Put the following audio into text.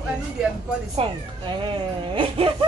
Ɛno deɛ policy. Conk.